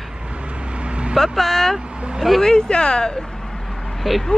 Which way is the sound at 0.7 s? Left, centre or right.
Right.